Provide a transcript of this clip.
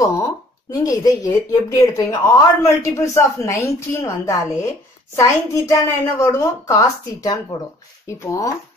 இப்போ நீங்க இதை எப்படி எடுப்பீங்க? Add multiples of 19 வந்தாலே சைன் தீட்டான்னு என்ன போடுவோம்? காஸ் தீட்டான்னு போடுவோம். இப்போ.